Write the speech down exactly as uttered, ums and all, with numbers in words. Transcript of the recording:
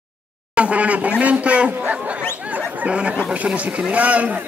Con color de pigmento, de buenas proporciones en general.